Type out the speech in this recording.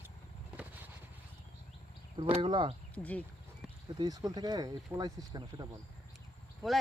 তোর বই এগুলা? জি। তুই স্কুল থেকে এই পলাইছিস কেন সেটা বল।